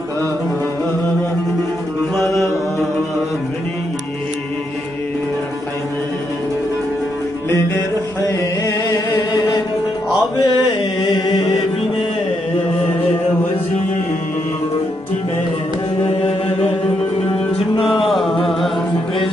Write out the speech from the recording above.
Mala minî rihê min lê lê rihê avê bîne wezî tîme. Cinan.